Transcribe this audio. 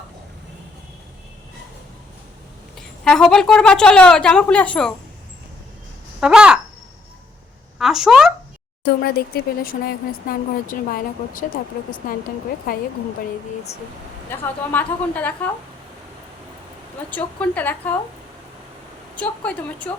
হ্যাঁ হবল করবা, চলো জামা খুলে আসো বাবা, আসো। তোমরা দেখতে পেলে সোনা এখানে স্নান করার জন্য বায়না করছে, তারপরে ওকে স্নান টান করে খাইয়ে ঘুম পাড়িয়ে দিয়েছি। দেখাও তোমার মাথা কোনটা, দেখাও তোমার চোখ কোনটা, দেখাও চোখ কই তোমার চোখ।